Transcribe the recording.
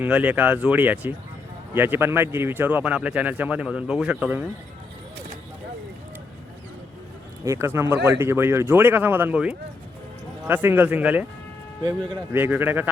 Single एका जोडी याची पण माहिती विचारू आपण आपल्या चॅनलच्या माध्यमातून. बघू शकता तुम्ही, एकच नंबर क्वालिटीची बैल जोडी. जोडी का समाधान भाऊ का सिंगल सिंगल आहे? वेगवेगळ्या. वेगवेगळ्या का?